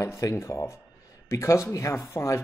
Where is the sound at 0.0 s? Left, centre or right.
Left.